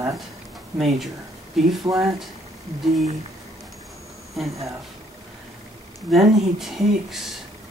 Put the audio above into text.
Major, B flat, D, and F. Then he takes